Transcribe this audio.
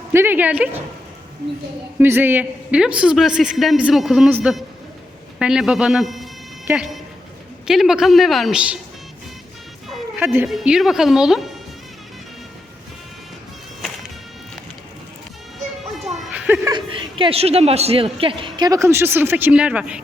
Nereye geldik? Müzeye. Müzeye. Biliyor musunuz burası eskiden bizim okulumuzdu. Benle babanın. Gel. Gelin bakalım ne varmış. Hadi yürü bakalım oğlum. Gel şuradan başlayalım. Gel. Gel bakalım şu sınıfta kimler var.